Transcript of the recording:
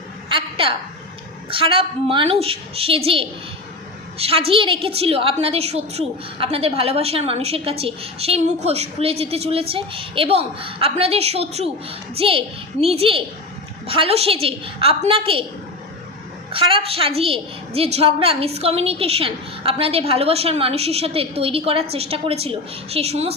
একটা খারাপ মানুষ সেজে সাজিয়ে রেখেছিল আপনাদের শত্রু আপনাদের ভালোবাসার মানুষের কাছে, সেই মুখোশ খুলে যেতে চলেছে। এবং আপনাদের শত্রু যে নিজে ভালো সেজে আপনাকে খারাপ সাজিয়ে যে ঝগড়া, মিসকমিউনিকেশন আপনাদের ভালোবাসার মানুষের সাথে তৈরি করার চেষ্টা করেছিল, সেই সমস্ত।